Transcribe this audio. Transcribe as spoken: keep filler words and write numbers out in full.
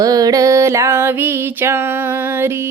पडला विचारी.